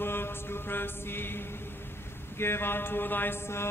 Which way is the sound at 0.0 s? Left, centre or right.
Left.